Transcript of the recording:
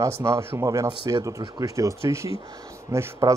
Nás na Šumavě na vsi je to trošku ještě ostřejší než v Praze.